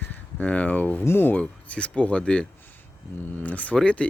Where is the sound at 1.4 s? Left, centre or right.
Left.